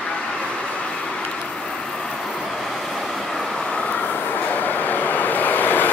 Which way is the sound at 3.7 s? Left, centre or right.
Left.